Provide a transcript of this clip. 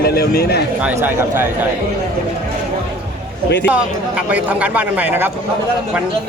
เร็วๆนี้แน่ ใช่ใช่ครับใช่ใช่ เวที ก็กลับไปทำการบ้านกันใหม่นะครับ วัน